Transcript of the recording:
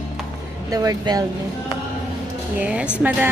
The word Bellevue. Yes, madam.